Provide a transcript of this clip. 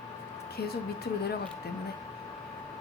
계속 밑으로 내려가기 때문에.